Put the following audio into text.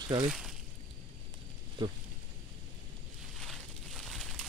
Sekali. Tuh.